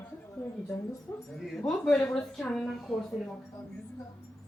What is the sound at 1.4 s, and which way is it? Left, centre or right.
A woman's voice, centre.